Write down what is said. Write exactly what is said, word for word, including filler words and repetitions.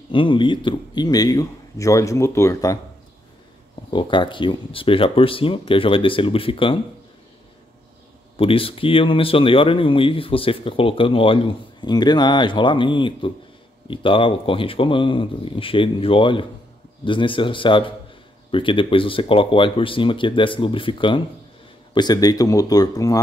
Um litro e meio de óleo de motor, tá? Vou colocar aqui, despejar por cima, porque já vai descer lubrificando. Por isso que eu não mencionei hora nenhuma aí que você fica colocando óleo em engrenagem, rolamento e tal, corrente de comando, encher de óleo, desnecessário, porque depois você coloca o óleo por cima que desce lubrificando. Depois você deita o motor para um lado.